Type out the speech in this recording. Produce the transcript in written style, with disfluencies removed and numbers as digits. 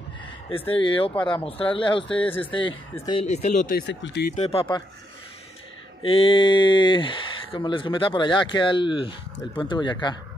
Este video para mostrarles a ustedes este lote, este cultivito de papa. Como les comentaba, por allá queda el puente Boyacá.